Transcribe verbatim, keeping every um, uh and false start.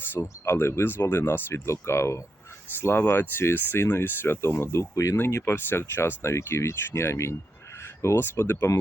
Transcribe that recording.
Але визволи нас від лукавого. Слава Отцю і Сину, і Святому Духу, і нині повсякчас, на віки вічні. Амінь. Господи, помилуй.